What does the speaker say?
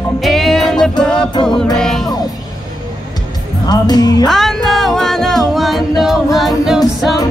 In the purple rain. I know, I know, I know, I know.